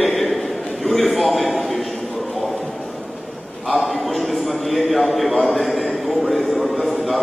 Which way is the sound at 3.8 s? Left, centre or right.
Centre.